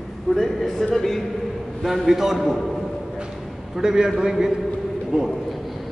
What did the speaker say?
Today, yesterday we done without board. Today we are doing with board.